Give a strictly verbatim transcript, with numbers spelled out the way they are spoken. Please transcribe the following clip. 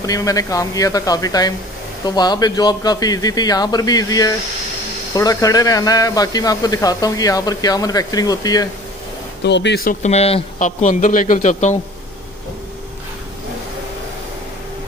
Company में मैंने काम किया था काफ़ी टाइम, तो वहाँ पे जॉब काफ़ी इजी थी, यहाँ पर भी इजी है, थोड़ा खड़े रहना है। बाकी मैं आपको दिखाता हूँ कि यहाँ पर क्या मैन्युफैक्चरिंग होती है। तो अभी इस वक्त मैं आपको अंदर लेकर चलता हूँ।